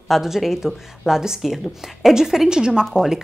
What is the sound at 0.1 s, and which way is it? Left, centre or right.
A woman's voice, centre.